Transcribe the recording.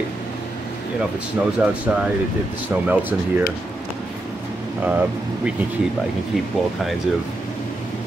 You know, if it snows outside, if the snow melts in here, I can keep all kinds of